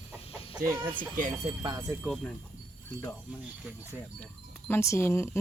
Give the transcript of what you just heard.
เจ๊ คันสิแกงใส่ปลาใส่กบนั่น ดอกมันแกงแซ่บเด้อ มันสิ